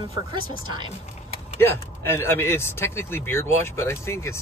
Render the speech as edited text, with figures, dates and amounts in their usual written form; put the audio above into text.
For Christmas time. Yeah, and I mean, it's technically beard wash, but I think it's